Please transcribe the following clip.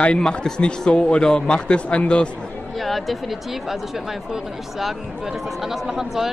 Nein, mach das nicht so oder mach das anders? Ja, definitiv. Also ich würde meinem früheren Ich sagen, du hättest das anders machen sollen.